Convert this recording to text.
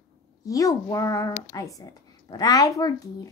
You were, I said, but I forgive.